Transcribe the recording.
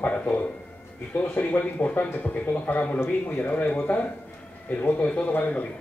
Para todos. Y todos son igual de importantes porque todos pagamos lo mismo y a la hora de votar, el voto de todos vale lo mismo.